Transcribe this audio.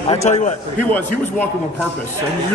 I tell you what. He was walking with purpose. And you